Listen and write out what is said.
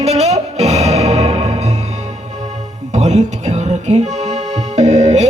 ಬಲಾತ್ಕಾರಕ್ಕೆ.